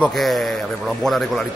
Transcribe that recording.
Che aveva una buona regolarità.